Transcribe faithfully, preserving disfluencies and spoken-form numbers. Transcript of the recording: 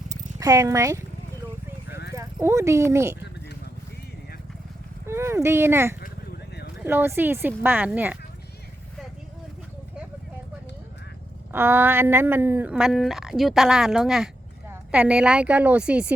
แพงไหม กิโลสี่สิบจ้ะ อู้ดีนี่ อืม ดีนะ โลสี่สิบบาทเนี่ย แต่ที่อื่นที่กรุงเทพมันแพงกว่านี้ อ๋อ อันนั้นมันมันอยู่ตลาดแล้วไง แต่ในไร่ก็โลสี่สิบ